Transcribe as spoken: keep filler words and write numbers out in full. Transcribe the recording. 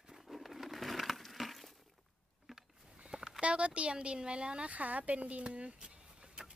แต้วก็เตรียมดินไว้แล้วนะคะ เป็นดิน